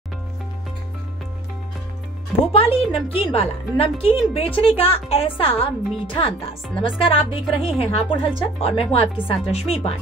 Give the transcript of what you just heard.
भोपाली नमकीन वाला, नमकीन बेचने का ऐसा मीठा अंदाज। नमस्कार, आप देख रहे हैं हापुड़ हलचल और मैं हूं आपके साथ रश्मि पांडे।